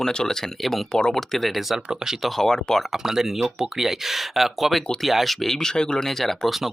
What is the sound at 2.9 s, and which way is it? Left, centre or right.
Speech, centre.